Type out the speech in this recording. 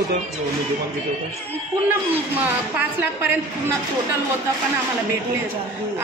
होतं मुद्देमाल किती होता? पूर्ण 5 लाखपर्यंत पूर्ण टोटल होतं, पण आम्हाला भेटले.